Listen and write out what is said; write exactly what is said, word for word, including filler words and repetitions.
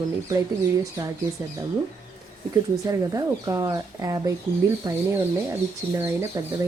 ఇప్పుడైతే video start చేసేద్దాము. ఇక్కడ చూసారు కదా, ఒక యాభై కుండీలు పైనే ఉన్నాయి. అవి చిన్నవైనా పెద్దవైనా.